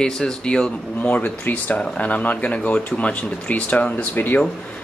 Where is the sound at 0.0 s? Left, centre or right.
Centre.